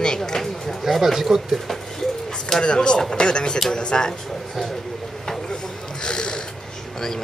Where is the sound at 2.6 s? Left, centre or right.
Left.